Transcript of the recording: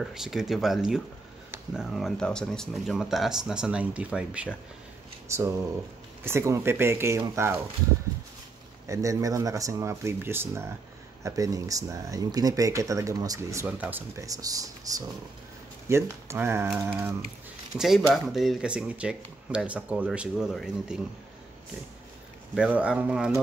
Security value ng 1,000 is medyo mataas, nasa 95 siya. So, kasi kung pepeke yung tao, and then meron na kasing mga previous na happenings na yung pinipeke talaga mostly is 1,000 pesos. So, yan. Yung sa iba, madali kasing i-check dahil sa color siguro or anything. Okay. Pero ang mga